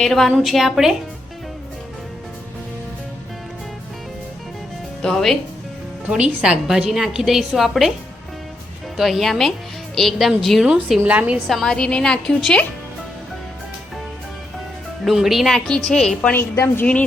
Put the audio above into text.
ઉમેરવાનું છે આપણે. તો હવે થોડી શાકભાજી નાખી દઈશું આપણે. તો અહીંયા મેં એકદમ ઝીણું શિમલા મિર્ચ સમારીને નાખ્યું છે. ડુંગળી નાખી છે, એ પણ એકદમ ઝીણી.